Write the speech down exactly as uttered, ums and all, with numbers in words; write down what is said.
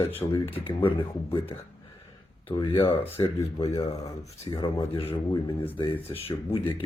Чоловік тільки мирних убитих. То я сердюсь, бо я в цій громаді живу, і мені здається, що будь-які